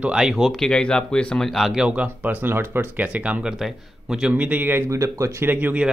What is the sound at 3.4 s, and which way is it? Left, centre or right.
Speech, centre.